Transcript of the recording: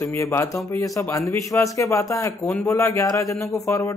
तुम ये बातों पे, ये सब अंधविश्वास के बातें हैं। कौन बोला 11 जनों को फॉरवर्ड?